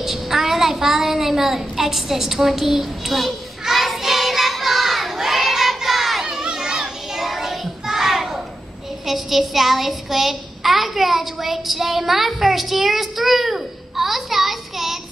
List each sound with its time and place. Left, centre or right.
0.0 s child singing: centre
5.1 s crowd: centre
5.9 s child singing: centre
6.4 s children playing: right
7.2 s child singing: centre
7.8 s a sound: centre
9.0 s child singing: centre
12.1 s a sound: centre